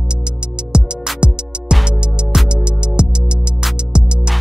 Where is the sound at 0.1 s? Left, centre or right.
Right.